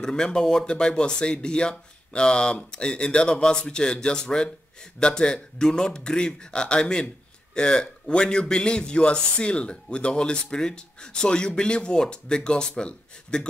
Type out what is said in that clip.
Remember what the Bible said here in the other verse which I just read, that do not grieve. I mean, when you believe, you are sealed with the Holy Spirit. So you believe what? The gospel. The